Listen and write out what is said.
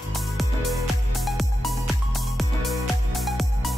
(no speech)